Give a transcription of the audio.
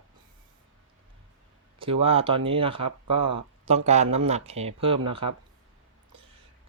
คือว่าตอนนี้นะครับก็ต้องการน้ำหนักแหเพิ่มนะครับ